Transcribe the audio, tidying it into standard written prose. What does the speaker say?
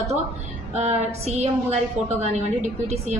CM గారి photo కానివ్వండి, deputy CM.